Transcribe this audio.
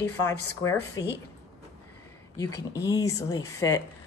Square feet. You can easily fit